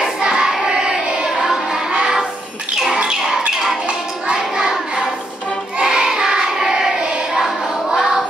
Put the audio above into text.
I heard it on the house, tap, tap, tapping like a mouse. Then I heard it on the wall.